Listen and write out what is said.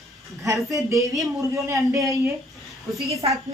घर से देवी मुर्गियों ने अंडे है ये। उसी के साथ में।